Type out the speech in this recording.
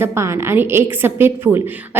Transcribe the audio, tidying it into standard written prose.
पान आणि एक सफेद फूल.